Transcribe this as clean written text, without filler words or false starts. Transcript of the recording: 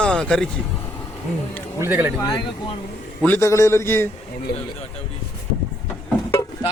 கறிக்கு. உள்ளி தக்காளி. உள்ளி தக்காளியில் இருக்கு. உள்ள.